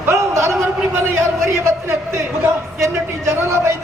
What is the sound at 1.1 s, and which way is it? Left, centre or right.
A man's voice, right.